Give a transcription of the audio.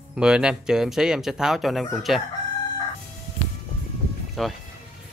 Mời anh em chờ em xí, em sẽ tháo cho anh em cùng xem. Rồi.